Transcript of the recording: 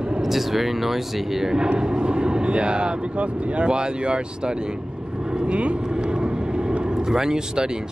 It is very noisy here. Yeah, because the While you are studying. Hmm? When you study in